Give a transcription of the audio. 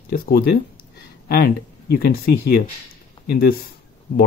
Just go there and you can see here in this bottom.